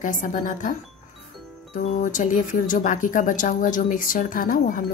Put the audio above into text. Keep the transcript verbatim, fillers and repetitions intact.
कैसा बना था। तो चलिए फिर जो बाकी का बचा हुआ जो मिक्सचर था ना वो हम लोग।